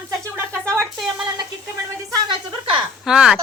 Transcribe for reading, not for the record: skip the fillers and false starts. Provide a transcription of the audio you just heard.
आमचा चिवडा कसा वाटतोय मला नक्की कमेंट मध्ये सांगायचं बरं का. हा.